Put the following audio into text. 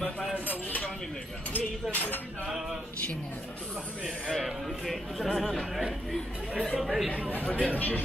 Chinelas.